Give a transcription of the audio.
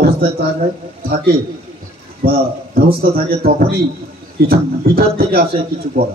অবস্থায় থাকে বা ব্যবস্থা থাকে, তখনই কিছু ভিতর থেকে আসে কিছু করা।